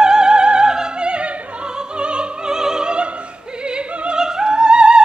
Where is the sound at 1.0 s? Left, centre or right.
Right.